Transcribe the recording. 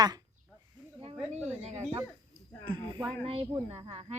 ยังนี่นะครับ ว่าในพุ่นนะหาให้